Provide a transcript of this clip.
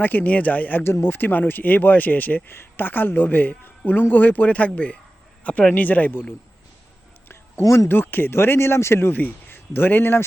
ওনাকে নিয়ে যায়। একজন মুফতি মানুষ এই বয়সে এসে টাকার লোভে উলঙ্গ হয়ে পড়ে থাকবে? আপনারা নিজেরাই বলুন। কোন দুঃখে? ধরে নিলাম সে লোভী, ধরে নিলাম।